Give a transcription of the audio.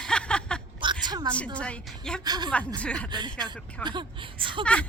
꽉 찬 만두. 진짜 예쁜 만두야, 네가 그렇게 말. 속이.